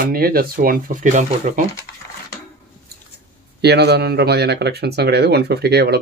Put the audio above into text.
1 year just 150 தான் போட்டிருக்கோம். ஏனோ தானோன்ற மாதிரியான கலெக்ஷன்ஸும் கிடையாது. 150க்கே எவ்வளோ.